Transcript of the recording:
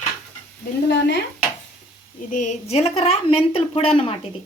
ఇందులోనే ఇది జీలకర్ర మెంతుల పొడి అన్నమాట. ఇది.